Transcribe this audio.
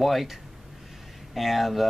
White, and